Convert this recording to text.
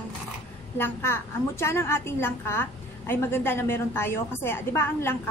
Langka. Ang mutya ng ating langka ay maganda na meron tayo kasi 'di ba ang langka